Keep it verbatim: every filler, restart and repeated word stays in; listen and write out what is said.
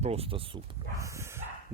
Просто супер.